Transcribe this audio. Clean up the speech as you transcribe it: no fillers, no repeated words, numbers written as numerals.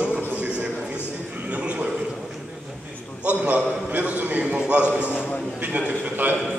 Пропозиція комісії неможлива. Однак ми розуміємо важливість піднятих питань.